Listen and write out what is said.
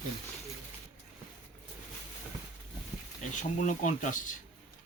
এই সম্পূর্ণ কন্ট্রাস্ট।